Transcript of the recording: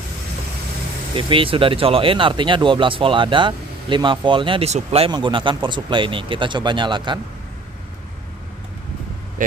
TV sudah dicolokin, artinya 12 volt ada, 5 voltnya disuplai menggunakan power supply ini. Kita coba nyalakan.